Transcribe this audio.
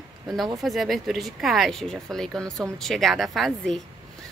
Eu não vou fazer abertura de caixa, eu já falei que eu não sou muito chegada a fazer.